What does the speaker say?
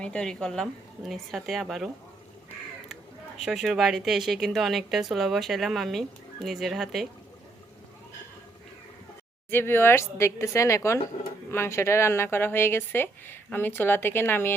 আমি তৈরি করলাম নিজ হাতে। আবারও শ্বশুর বাড়িতে এসে কিন্তু অনেকটা চুলা বসাইলাম আমি নিজের হাতে। যে ভিউয়ার্স দেখতেছেন, এখন মাংসটা রান্না করা হয়ে গেছে। আমি চুলা থেকে নামিয়ে।